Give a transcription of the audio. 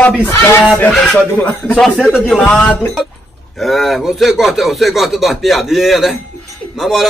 Biscada. Só de um lado. Só senta de lado. É, você gosta das piadinhas, né? Na moral.